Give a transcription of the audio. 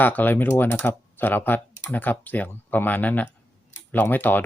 ากอะไรไม่รู้นะครับ สารพัดนะครับ เสียงประมาณนั้นนะ ลองไม่ต่อ